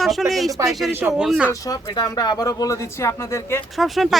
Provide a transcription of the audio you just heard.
আসলে স্পেশালিটি ওড়না। শপ, এটা আমরা আবারও বলে দিচ্ছি আপনাদেরকে। সবসময়।